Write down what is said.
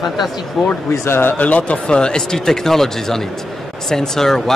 Fantastic board with a lot of ST technologies on it. Sensor,